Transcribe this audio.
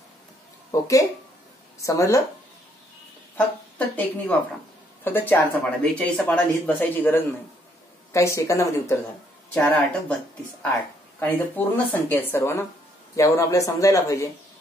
Okay, समजलं? फक्त technique वापरा, फक्त 4चा पाडा, 42चा पाडा लिहित बसायची गरज नाही. काही सेकंदामध्ये उत्तर झालं. 4 8 32, 8, कारण इथं पूर्ण संख्या आहेत सर्व ना, यावरून आपल्याला समजायला पाहिजे.